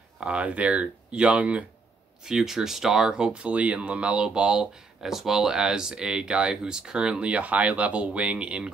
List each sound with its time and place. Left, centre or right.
0.2 s speech: right
2.2 s speech: centre